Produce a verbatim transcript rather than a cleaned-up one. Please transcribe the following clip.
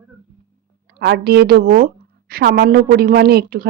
আর দিয়ে দেবো সামান্য পরিমাণে একটুখানি।